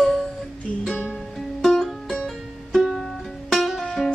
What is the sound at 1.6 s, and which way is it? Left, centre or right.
Music, centre.